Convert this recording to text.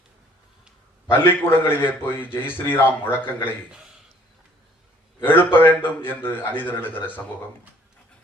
பள்ளிக்கூடங்களிலே போய் ஜெய் ஸ்ரீராம் முழக்கங்களை எழுப்ப வேண்டும் என்று அணிதிரளுகிற சமூகம்.